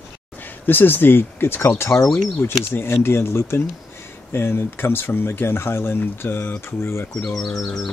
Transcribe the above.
This is it's called tarwi, which is the Andean lupin, and it comes from, again, highland Peru, Ecuador,